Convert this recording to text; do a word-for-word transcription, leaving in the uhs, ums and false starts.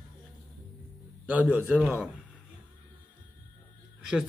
Da li bio crno? Šest.